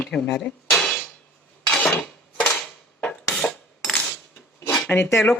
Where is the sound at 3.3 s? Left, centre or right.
Centre.